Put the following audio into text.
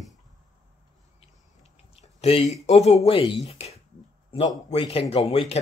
The other week, not weekend gone, weekend